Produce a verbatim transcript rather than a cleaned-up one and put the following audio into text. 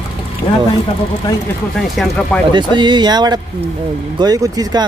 यहाँ चाहिँ तपाईँको चाहिँ यसको चाहिँ सेन्टर पोइन्ट। त्यसपछि यहाँबाट गएको चिज कहाँ?